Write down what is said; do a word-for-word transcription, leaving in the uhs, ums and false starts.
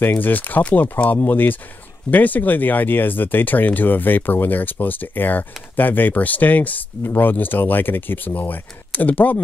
Things. There's a couple of problems with these. Basically, the idea is that they turn into a vapor when they're exposed to air. That vapor stinks, rodents don't like it, it keeps them away. And the problem